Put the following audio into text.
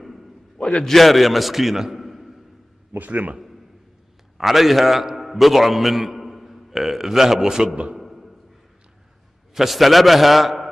وجد جارية مسكينه مسلمة عليها بضع من ذهب وفضة، فاستلبها.